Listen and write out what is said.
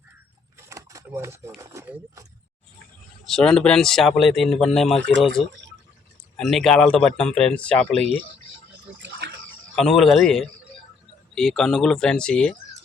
చూడండి ఫ్రెండ్స్, చేపలు అయితే ఇన్ని పడినాయి మాకు ఈరోజు. అన్ని గాలాలతో పట్టినాం ఫ్రెండ్స్ చేపలు. ఇవి కనుగులు కదా, ఇవి. ఈ కనుగులు ఫ్రెండ్స్ ఇవి.